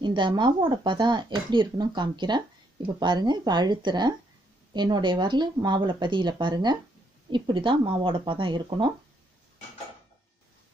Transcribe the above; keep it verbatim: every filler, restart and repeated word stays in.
இந்த மாவோட பதம் எப்படி இருக்கணும்னு காமிக்கிறேன். இப்போ பாருங்கள், இப்போ அழுத்துறேன். என்னுடைய விரல் மாவில் பதியில் பாருங்கள். இப்படி தான் மாவோட பதம் இருக்கணும்.